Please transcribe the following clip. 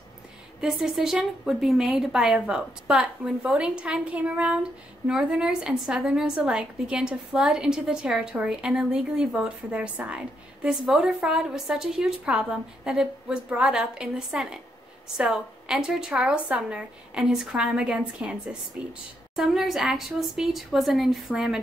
This decision would be made by a vote. But when voting time came around, Northerners and Southerners alike began to flood into the territory and illegally vote for their side. This voter fraud was such a huge problem that it was brought up in the Senate. So, enter Charles Sumner and his Crime Against Kansas speech. Sumner's actual speech was an inflammatory.